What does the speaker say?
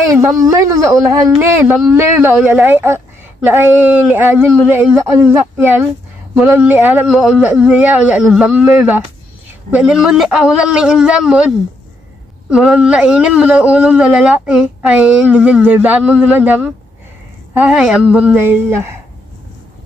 Ay, bummer mo sa unahan ni, bummer ba unya na ay ni adin mo na isa ang sakyan. Murag ni anak mo ang niya unya ni bummer ba. Yan mo ni ako lang ni isa mo. Murag nainit mo ng ulo na lalaki. Ay, nililba mo ni madam. Ay, ambon na ila.